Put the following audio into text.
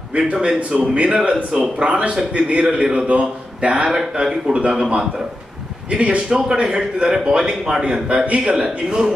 Vitamins, minerals, ಪ್ರಾಣಶಕ್ತಿ ನೀರಲ್ಲಿರೋದು direct ಆಗಿ ಕುಡಿದಾಗ ಮಾತ್ರ. ಇನ್ನು ಎಷ್ಟೋ ಕಡೆ ಹೇಳ್ತಿದ್ದಾರೆ ಬಾಯ್ಲಿಂಗ್ ಮಾಡಿ ಅಂತ. ಈಗಲ್ಲ, 200.